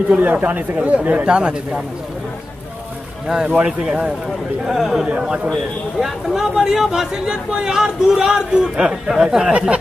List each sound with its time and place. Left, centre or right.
0.1 s speech: right
3.4 s speech: centre
4.6 s a man's voice: centre
5.0 s speech: centre
5.9 s speech: centre